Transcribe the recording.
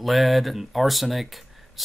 Lead and arsenic.